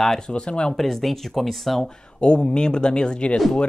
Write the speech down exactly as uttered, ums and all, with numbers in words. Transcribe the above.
Se você não é um presidente de comissão ou membro da mesa diretora,